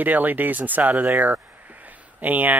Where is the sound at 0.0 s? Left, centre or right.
Right.